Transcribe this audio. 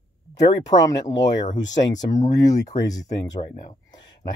Very prominent lawyer who's saying some really crazy things right now. And I